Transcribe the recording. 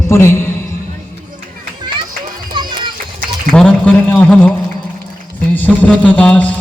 পরে বরণ করে নেওয়া হলো শ্রী সুব্রত দাস।